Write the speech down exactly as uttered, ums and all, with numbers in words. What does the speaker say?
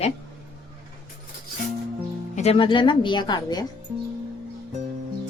ह्याच्यामधल्या ना बिया काढूया.